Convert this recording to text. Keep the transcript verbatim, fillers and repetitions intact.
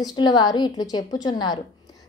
వశిష్ఠుల వారు ఇట్లు చెప్పుచున్నారు.